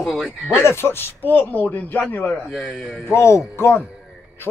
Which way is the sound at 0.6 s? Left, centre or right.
Left.